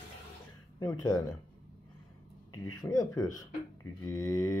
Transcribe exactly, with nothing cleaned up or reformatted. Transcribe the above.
Ne bir tane? Didiş mi yapıyorsun? Didiş.